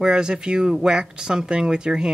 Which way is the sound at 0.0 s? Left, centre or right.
Centre.